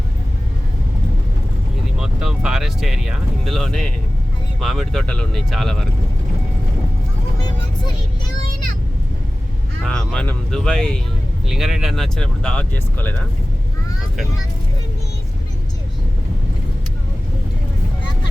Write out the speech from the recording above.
ఇది మొత్తం forest area. ఇందులోనే మామిడి తోటలు ఉన్నాయి చాలా వరకు. మనం దుబాయ్ లింగారెడ్డి అన్న వచ్చినప్పుడు దావత్ చేసుకోలేదా అక్కడ?